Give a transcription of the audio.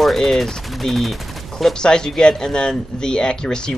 Is the clip size you get, and then the accuracy.